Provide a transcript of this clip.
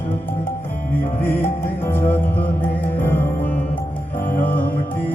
চোখে নিভৃতে যতনে আমার নামটি।